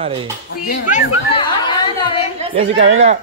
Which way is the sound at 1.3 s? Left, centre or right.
Centre.